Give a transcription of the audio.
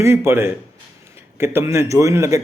પડે કે તમને જોઈને લાગે.